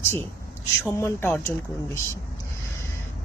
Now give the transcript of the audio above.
চেয়ে সম্মানটা অর্জন করুন বেশি।